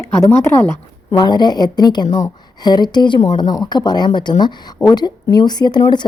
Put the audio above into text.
അതുമാത്രമല്ല, വളരെ എത്നിക് എന്നോ ഹെറിറ്റേജ് മോഡെന്നോ ഒക്കെ പറയാൻ പറ്റുന്ന ഒരു മ്യൂസിയത്തിനോട്.